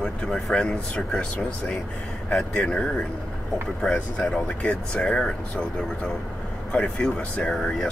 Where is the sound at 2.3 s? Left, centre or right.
Centre.